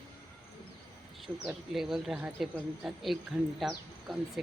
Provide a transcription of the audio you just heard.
Sugar level राहते म्हणतात 1 घंटा कम से.